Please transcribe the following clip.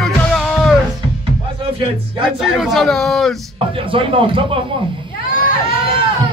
Uns alle aus! Pass auf jetzt, ganz Wir ziehen uns alle aus! Ja, soll ich noch einen Knopf aufmachen? Ja!